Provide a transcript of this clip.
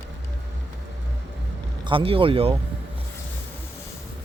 감기 걸려.